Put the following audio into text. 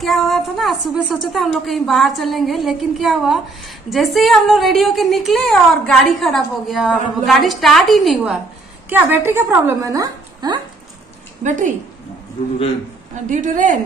क्या हुआ था ना, सुबह सोचा था हम लोग कहीं बाहर चलेंगे, लेकिन क्या हुआ, जैसे ही हम लोग रेडी होके निकले और गाड़ी खराब हो गया, गाड़ी स्टार्ट ही नहीं हुआ। क्या बैटरी का प्रॉब्लम है ना? हाँ, battery due to rain.